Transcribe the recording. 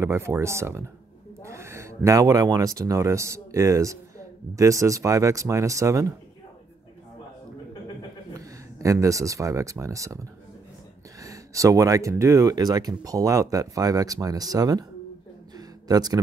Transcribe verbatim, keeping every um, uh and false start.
By four is seven. Now what I want us to notice is this is five x minus seven, and this is five x minus seven. So what I can do is I can pull out that five x minus seven. That's gonna